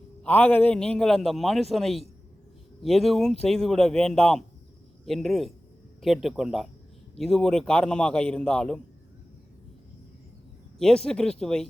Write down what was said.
ஆகவே நீங்கள் அந்த மனுஷனை எதுவும் செய்துவிட வேண்டாம் என்று கேட்டுக்கொண்டார். இது ஒரு காரணமாக இருந்தாலும் இயேசு கிறிஸ்துவை